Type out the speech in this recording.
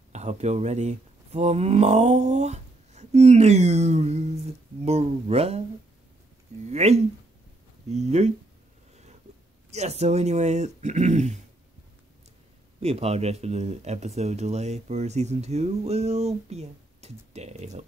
I hope you're ready for more news, bruh. Yay. Yay. Yeah, so anyways, we apologize for the episode delay for season 2. We'll be out today.